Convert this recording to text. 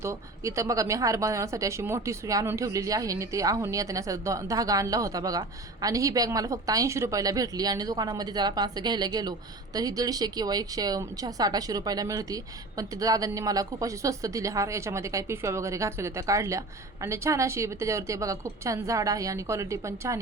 तो इथं बघा, मी हार बनवण्यासाठी अशी मोठी सुई आणून ठेवलेली आहे आणि ते आहून येताना असा धागा आणला होता बघा. आणि ही बॅग मला फक्त 80 रुपयाला भेटली आणि दुकानामध्ये जर आपण असं घ्यायला गेलो तर ही 150 किंवा 160 अशी रुपयाला मिळते, पण ते दादांनी मला खूप अशी स्वस्त दिली हार. याच्यामध्ये काही पिशव्या वगैरे घातलेल्या त्या काढल्या आणि छान अशी त्याच्यावरती बघा खूप छान झाड आहे आणि क्वालिटी पण छान.